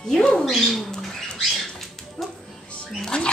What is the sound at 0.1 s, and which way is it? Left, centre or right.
Bird, centre.